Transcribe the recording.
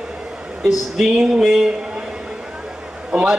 इस दीन में हमारे।